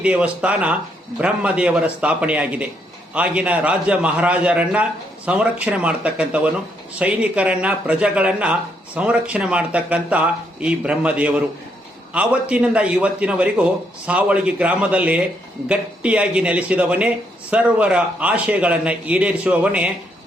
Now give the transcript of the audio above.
ದೇವಸ್ಥಾನ ಬ್ರಹ್ಮದೇವರ ಸ್ಥಾಪನೆಯಾಗಿದೆ. ಆಗಿನ ರಾಜ ಮಹಾರಾಜರನ್ನ ಸಂರಕ್ಷಣೆ ಮಾಡ್ತಕ್ಕಂಥವನು, ಸೈನಿಕರನ್ನ, ಪ್ರಜೆಗಳನ್ನು ಸಂರಕ್ಷಣೆ ಮಾಡ್ತಕ್ಕಂಥ ಈ ಬ್ರಹ್ಮದೇವರು. ಆವತ್ತಿನಿಂದ ಇವತ್ತಿನವರೆಗೂ ಸಾವಳಗಿ ಗ್ರಾಮದಲ್ಲಿ ಗಟ್ಟಿಯಾಗಿ ನೆಲೆಸಿದವನೇ, ಸರ್ವರ ಆಶಯಗಳನ್ನು ಈಡೇರಿಸುವವನೇ.